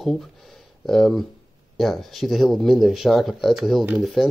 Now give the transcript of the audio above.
Groep. Ja, ziet er heel wat minder zakelijk uit, heel wat minder fancy.